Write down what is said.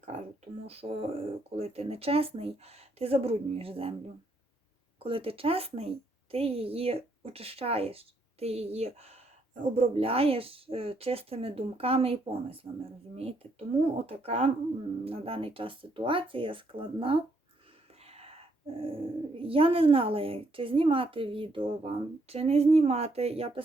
Кажу, тому що коли ти нечесний, ти забруднюєш землю. Коли ти чесний, ти її очищаєш, ти її обробляєш чистими думками і помислами, розумієте? Тому отака на даний час ситуація складна. Я не знала, чи знімати відео вам, чи не знімати. Я